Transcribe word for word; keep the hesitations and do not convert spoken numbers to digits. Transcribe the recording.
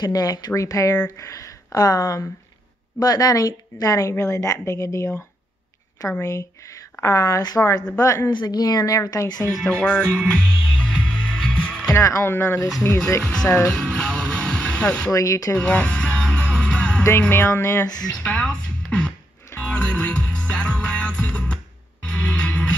Connect repair. Um, but that ain't that ain't really that big a deal for me. Uh, as far as the buttons, again, everything seems to work. And I own none of this music, so hopefully YouTube won't ding me on this. Your spouse?